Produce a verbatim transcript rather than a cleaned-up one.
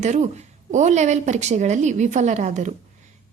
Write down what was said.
ಓ level ಪರೀಕ್ಷೆಗಳಲ್ಲಿ ವಿಫಲರಾದರು.